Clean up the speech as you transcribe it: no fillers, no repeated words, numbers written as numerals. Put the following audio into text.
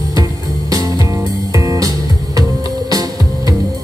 (no speech)